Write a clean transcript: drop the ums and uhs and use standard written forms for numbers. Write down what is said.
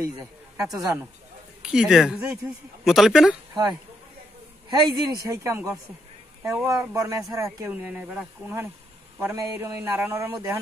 যায় এত জানো কি রে বুঝাই থইছে। মোতালিপে না? হয়, সেই জিনিস সেই কাম করছে। ও বর্মা ছাড়া কেউ নেই নাই বেড়া কোনখানে বর্মা এইরকম এই নাড়ানোর মধ্যে।